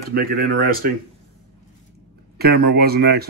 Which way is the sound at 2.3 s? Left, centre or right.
Right.